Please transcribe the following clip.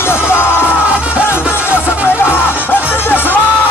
El tigre se pega, el tigre se va.